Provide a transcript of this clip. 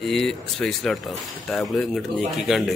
ഈ സ്പേസിലാട്ടോ ടേബിൾ ഇങ്ങോട്ട് നീക്കിക്കാണ്ട്.